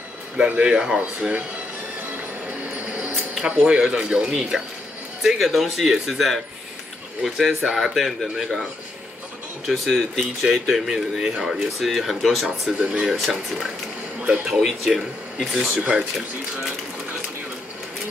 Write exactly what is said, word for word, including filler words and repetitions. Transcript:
冷的也好吃，它不会有一种油腻感。这个东西也是在我在沙店的那个，就是 D J 对面的那一条，也是很多小吃的那个巷子买的头一间，一只十块钱。